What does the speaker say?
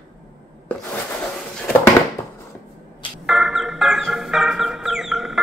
(no speech)